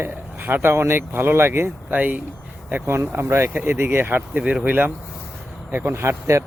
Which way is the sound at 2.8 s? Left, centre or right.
Right.